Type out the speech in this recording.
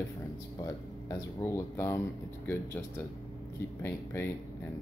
Difference, but as a rule of thumb, it's good just to keep paint, paint, and